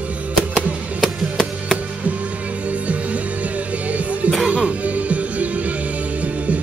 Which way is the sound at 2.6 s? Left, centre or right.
Right.